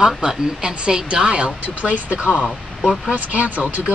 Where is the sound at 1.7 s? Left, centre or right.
Right.